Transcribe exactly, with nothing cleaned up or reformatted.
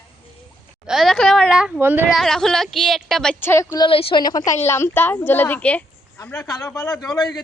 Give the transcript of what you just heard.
তো দেখলে ওরা বন্ধুরা, রাহুল কি একটা বাচ্চারে কুলো লইছেন, এখন তাই লামতা জলের দিকে। আমরা কালো পালো জল হয়ে।